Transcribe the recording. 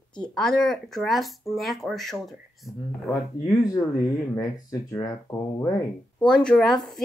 the other giraffe's neck or shoulders. What usually makes the giraffe go away? One giraffe.